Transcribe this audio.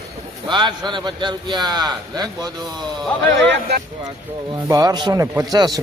1250 રૂપિયા લેખ બોધો. 1250.